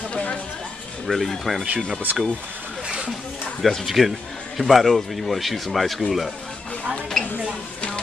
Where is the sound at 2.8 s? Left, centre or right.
Right.